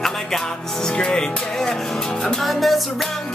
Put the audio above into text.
Oh my god, this is great, yeah. I might mess around.